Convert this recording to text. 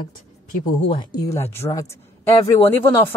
People who are ill are dragged. Everyone, even orphans.